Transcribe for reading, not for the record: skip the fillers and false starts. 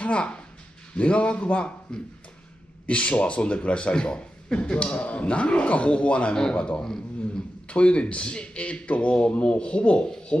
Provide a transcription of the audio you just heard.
ら願わくば一生遊んで暮らしたいと、何か方法はないものかと。というでじーっともうほぼほ